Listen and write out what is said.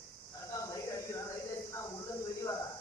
கரெக்டாக ரைட் அடிக்கிறேன். ரைட் அடிச்சுன்னா உள்ளேருந்து வெளியே வரேன்.